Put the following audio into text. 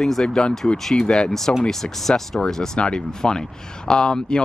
Things they've done to achieve that, and so many success stories, it's not even funny. You know,